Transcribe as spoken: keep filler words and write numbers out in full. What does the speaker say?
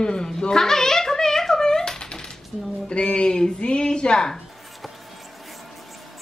Um, dois. Calma aí, calma aí, calma aí. Três e já.